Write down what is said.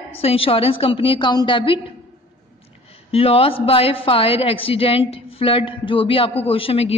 So insurance company account debit. Loss by fire, accident, flood, जो भी आपको question में।